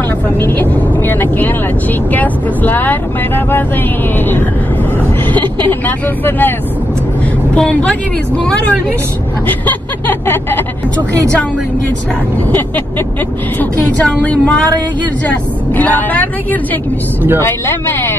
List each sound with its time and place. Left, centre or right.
0.4 s speech: left
5.3 s speech: left
7.5 s a woman's voice: centre
9.5 s speech: left
12.4 s speech: left
17.4 s speech: left